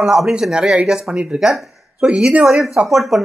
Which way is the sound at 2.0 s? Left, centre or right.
Centre.